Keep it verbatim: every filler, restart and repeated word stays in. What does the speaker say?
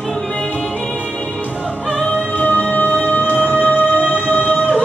To me.